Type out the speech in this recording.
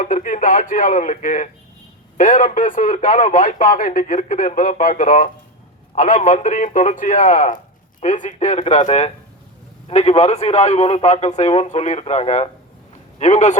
இந்த ஆட்சியாளர்களுக்கு பேரம் பேசுவதற்கான வாய்ப்பாக இன்றைக்கு இருக்குது என்பதை பார்க்கிறோம். ஆனா மந்திரியும் தொடர்ச்சியா பேசிக்கிட்டே இருக்கிறாரு. இன்னைக்கு மறுசீராய்வு மனு தாக்கல் செய்வோம்னு சொல்லி இருக்கிறாங்க. இவங்க.